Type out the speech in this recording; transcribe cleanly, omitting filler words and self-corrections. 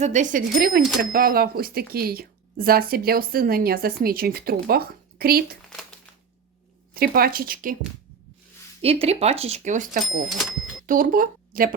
За 10 гривень придбала ось такий засіб для усунення засмічень в трубах. Кріт. Три пачечки. І три пачечки ось такого. Турбо для